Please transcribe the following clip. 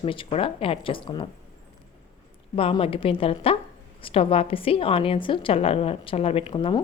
పచ్చిమిర్చి కూడా యాడ్ చేసుకుందాం. బాగా మగ్గిపోయిన తర్వాత స్టవ్ ఆపేసి ఆనియన్స్ చల్లారబెట్టుకుందాము.